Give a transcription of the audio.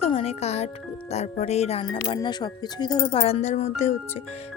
তো মানে কাঠ, তারপরে এই রান্না বান্না সব কিছুই ধরো বারান্দার মধ্যে হচ্ছে।